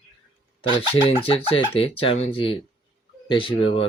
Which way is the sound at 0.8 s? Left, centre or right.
Centre.